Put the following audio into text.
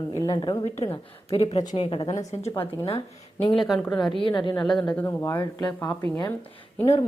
இல்லைன்றவங்க விட்டுருங்க, பெரிய பிரச்சனையே கிடையாது. ஆனால் செஞ்சு பார்த்தீங்கன்னா நீங்களே கண் கூட நிறைய நிறைய நல்லது நடக்குது உங்கள் வாழ்க்கையில் பார்ப்பீங்க. இன்னொரு.